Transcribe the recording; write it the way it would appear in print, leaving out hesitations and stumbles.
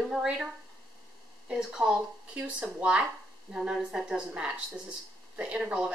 Numerator is called q sub y. Now notice that doesn't match. This is the integral of